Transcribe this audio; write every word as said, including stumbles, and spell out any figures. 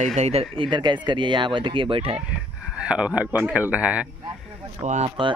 इधर इधर इधर कैसे करिए, यहाँ पर देखिए बैठा है। वहाँ कौन खेल रहा है? वहाँ पर।